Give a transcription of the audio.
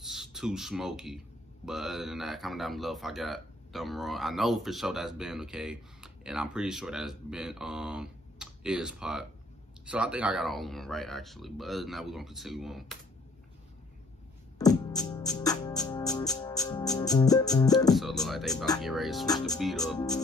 Too Smoky. But other than that, comment down below if I got them wrong. I know for sure that's Bandokay, and I'm pretty sure that's been Is Pot. So I think I got all of them right, actually. But other than that, we're gonna continue on. So it look like they about to get ready to switch the beat up.